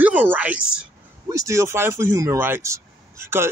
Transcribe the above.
Civil rights. We still fight for human rights. Because